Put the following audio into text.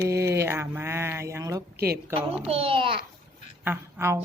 มายังลบเก็บก่อน อ่ะเอา